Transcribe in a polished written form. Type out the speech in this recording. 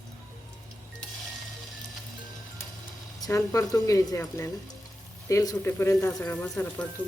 छान परतून घ्यायचं आहे आपल्याला. तेल सुटेपर्यंत हा सगळा मसाला परतून.